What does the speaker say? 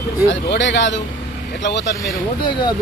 అది రోడే కాదు, ఎట్లా పోతారు మీరు? రోడ్డే కాదు.